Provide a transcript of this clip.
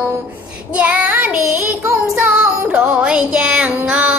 Giả bị cung son rồi chàng.